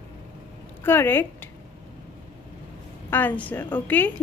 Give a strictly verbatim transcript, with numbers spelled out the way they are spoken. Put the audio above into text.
correct answer. Okay.